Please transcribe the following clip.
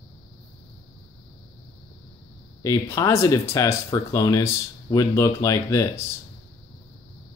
A positive test for clonus would look like this.